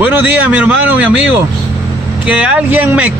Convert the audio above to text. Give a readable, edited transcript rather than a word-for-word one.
Buenos días, mi hermano, mi amigo. Que alguien me